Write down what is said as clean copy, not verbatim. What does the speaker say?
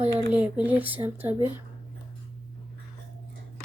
Ayarlayabilirsem tabi.